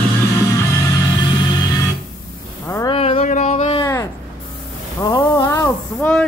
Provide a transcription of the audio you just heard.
All right, look at all that. The whole house white.